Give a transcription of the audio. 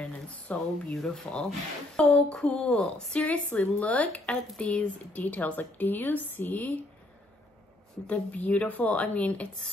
And so beautiful. So cool. Seriously, look at these details. Like, do you see the beautiful, I mean, it's